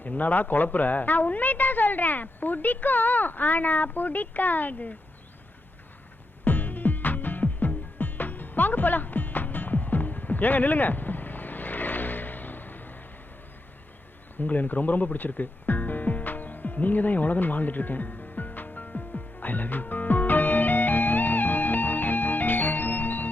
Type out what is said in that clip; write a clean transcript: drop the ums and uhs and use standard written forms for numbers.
என்னடா குழப்புற? நான் உண்மைதான் சொல்றேன். பிடிக்கும், ஆனா பிடிக்காது. வாங்க போலாம். ஏங்க நில்லுங்க. உங்களை எனக்கு ரொம்ப ரொம்ப பிடிச்சிருக்கு. நீங்க தான் என் உலகம்னு வாழ்ந்துட்டு இருக்கேன். I love you.